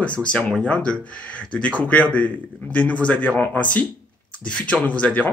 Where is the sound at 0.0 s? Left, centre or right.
Centre.